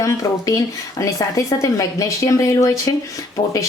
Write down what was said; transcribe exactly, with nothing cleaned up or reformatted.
Protein અને સાથે સાથે મેગ્નેશિયમ રહેલું હોય છે, પોટેશિયમ.